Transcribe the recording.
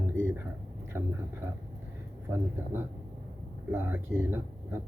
Etha gaṇhatha bandhatha rāgena.